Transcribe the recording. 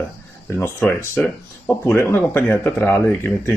del nostro essere, oppure una compagnia teatrale che mette in